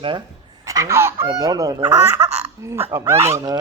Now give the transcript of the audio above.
นะ อาบน้ำหน่อยนะ อาบน้ำหน่อยนะ